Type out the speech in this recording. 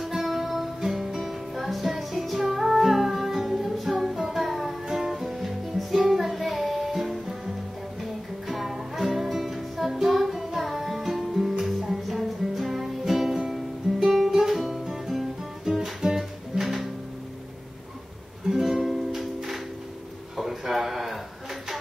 นอง ก็เชยชิดช้อนยิ้มชมบัวบาน ยินเสียงบรรเลง ดังเพลงขับขานสอดคล้องกังวาน ซาบซ่านจับใจ ขอบคุณค่ะ ขอบคุณค่ะ